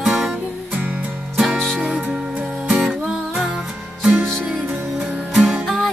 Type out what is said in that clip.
雨叫醒了我，惊醒了爱。